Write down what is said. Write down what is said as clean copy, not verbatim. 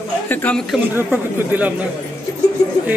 এই কামাখ্যা মন্দিৰৰ প্ৰৱেশ কৰি দিলে আপোনাৰ।